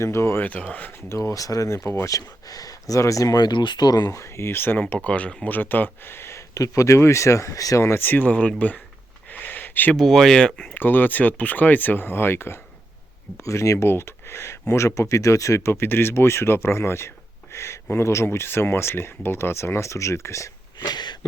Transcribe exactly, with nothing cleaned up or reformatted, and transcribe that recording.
До этого, до середини побачимо. Зараз знімаю другу сторону, і все нам покаже. Може, та тут подивився, вся вона ціла вроде бы. Ще буває, коли оце відпускається гайка, вернее, болт, може попід оцю попід різьбою сюди прогнати. Воно должно бути все в маслі болтатися. У нас тут жидкость.